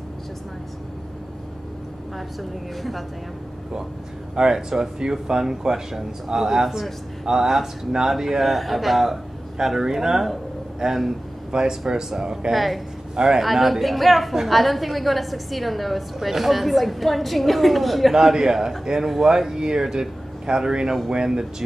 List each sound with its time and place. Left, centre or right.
4.4 s a woman's voice: centre
12.5 s a woman's voice: centre
13.1 s a man's voice: centre
13.4 s a woman's voice: centre
18.1 s a woman's voice: centre